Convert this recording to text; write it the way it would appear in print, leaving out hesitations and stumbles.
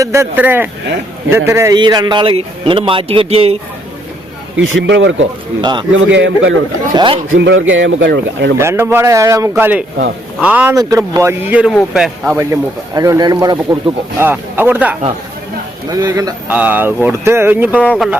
ഇതെത്ര ഈ രണ്ടാള് ഇങ്ങോട്ട് മാറ്റി കെട്ടിയേ? ഈ സിമ്പിൾ വർക്കോ? ആ. നമുക്ക് 7.75 കൊടുക്കാം. സിമ്പിൾ വർക്ക് 7.75 കൊടുക്കാം. രണ്ടും. രണ്ടും പാടെ 7.75. ആ. ആ നിക്കണ വലിയൊരു മൂപ്പേ. ആ വലിയ മൂപ്പ അതുകൊണ്ട് രണ്ടും പാടെ ഇപ്പൊ കൊടുത്തു. ആ, കൊടുത്താ? ആ. ആ, കൊടുത്ത് ഇനിയിപ്പോ നോക്കണ്ട.